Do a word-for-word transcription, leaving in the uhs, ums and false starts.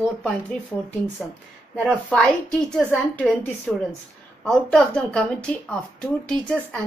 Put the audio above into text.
Four point three fourteen sum. There are five teachers and twenty students. Out of them, committee of two teachers and